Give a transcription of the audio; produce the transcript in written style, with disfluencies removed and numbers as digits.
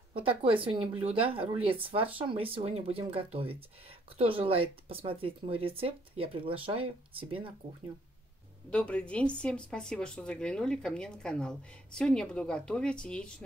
Вот такое сегодня блюдо, рулет с фаршем, мы сегодня будем готовить. Кто желает посмотреть мой рецепт, я приглашаю себе на кухню. Добрый день всем, спасибо, что заглянули ко мне на канал. Сегодня я буду готовить яичный